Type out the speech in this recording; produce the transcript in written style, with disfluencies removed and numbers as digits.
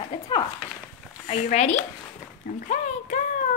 At the top. Are you ready? Okay, go.